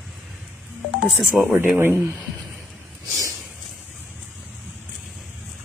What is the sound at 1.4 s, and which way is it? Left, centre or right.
Speech, centre.